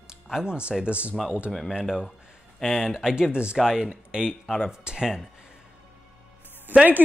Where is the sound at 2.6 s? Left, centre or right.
Centre.